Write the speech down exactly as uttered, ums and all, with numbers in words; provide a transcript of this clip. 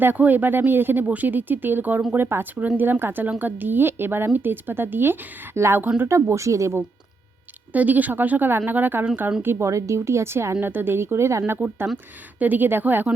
দেখো এবারে আমি এখানে বসিয়ে দিচ্ছি, তেল গরম করে পাঁচফোড়ন দিলাম, কাঁচা লঙ্কা দিয়ে এবার আমি তেজপাতা দিয়ে লাউ ঘন্টটা বসিয়ে দেবো। তো এদিকে সকাল সকাল রান্না করার কারণ কারণ কি বরের ডিউটি আছে, আর না তো দেরি করে রান্না করতাম। তো এদিকে দেখো এখন।